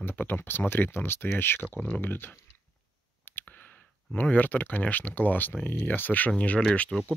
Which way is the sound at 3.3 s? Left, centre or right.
Left.